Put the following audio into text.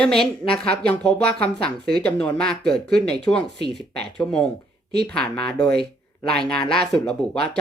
เมนต์นะครับยังพบว่าคำสั่งซื้อจำนวนมากเกิดขึ้นในช่วง 48 ชั่วโมงที่ผ่านมาโดยรายงานล่าสุดระบุว่า